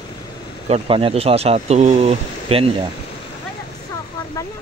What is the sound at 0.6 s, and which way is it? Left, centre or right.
Speech, right.